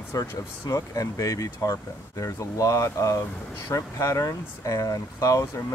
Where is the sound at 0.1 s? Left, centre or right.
Left.